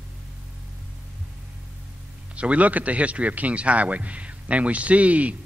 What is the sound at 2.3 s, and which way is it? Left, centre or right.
Speech, right.